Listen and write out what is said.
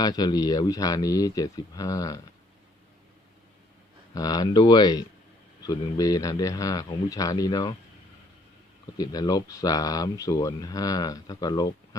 าเฉลี่ยวิชานี้ 75 หารด้วยส่วนหนึ่งเบนหารด้วย 5 ของวิชานี้เนาะ ก็ติดในลบ3ส่วน5เท่ากับลบ